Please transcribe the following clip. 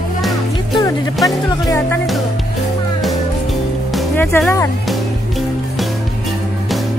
Itu loh di depan itu loh, kelihatan itu loh. Ya jalan.